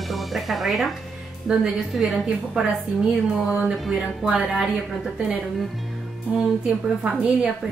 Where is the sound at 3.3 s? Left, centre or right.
Right.